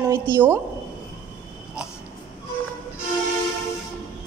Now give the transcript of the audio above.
With you.